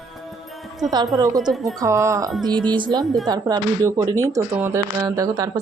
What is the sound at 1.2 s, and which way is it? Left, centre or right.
Speech, centre.